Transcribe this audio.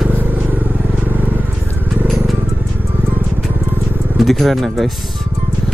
दिख रहा है ना गाइस?